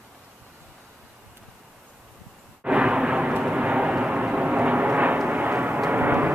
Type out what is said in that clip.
(no speech)